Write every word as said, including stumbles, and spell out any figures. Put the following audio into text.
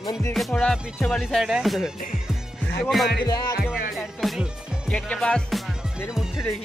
मंदिर के थोड़ा पीछे वाली साइड है वो मंदिर है, आगे वाली side, sorry, gate के पास। मेरे मुझसे देखी।